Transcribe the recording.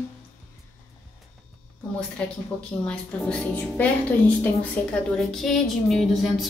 Vou mostrar aqui um pouquinho mais pra vocês de perto. A gente tem um secador aqui de 1.200